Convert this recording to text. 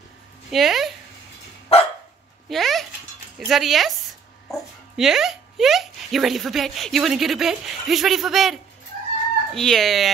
Yeah? Yeah? Is that a yes? Yeah? Yeah? You ready for bed? You want to go to bed? Who's ready for bed? Yeah.